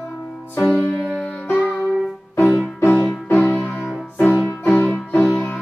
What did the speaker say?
直到叮叮当，圣诞夜。